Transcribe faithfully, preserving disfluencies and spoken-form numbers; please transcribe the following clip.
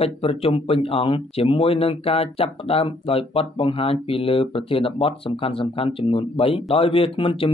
កិច្ចប្រជុំពេញអង្គ ជាមួយនឹងការចាប់ផ្ដើមដោយបទបង្ហាញពីលើប្រធានបទសំខាន់ៗចំនួនបី ដោយវាគ្មិនជំ